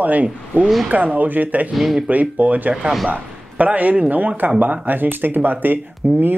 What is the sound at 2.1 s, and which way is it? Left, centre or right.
Speech, right.